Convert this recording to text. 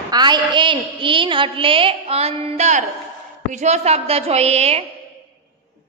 IN, in એટલે અંદર. બીજો શબ્દ જોઈએ.